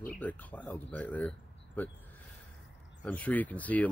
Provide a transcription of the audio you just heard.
A little bit of clouds back there, but I'm sure you can see them.